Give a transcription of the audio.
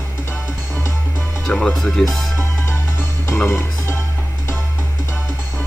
じゃあまだ続きです。こんなもんです。